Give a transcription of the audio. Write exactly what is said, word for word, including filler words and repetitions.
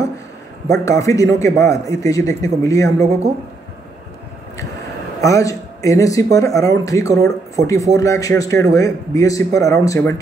But काफ़ी दिनों के बाद ये तेज़ी देखने को मिली है हम लोगों को। आज N S E पर around three crore forty four lakh share trade हुए, B S E पर अराउंड सेवेंटी।